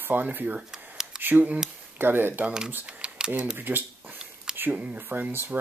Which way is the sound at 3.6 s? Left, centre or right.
Right.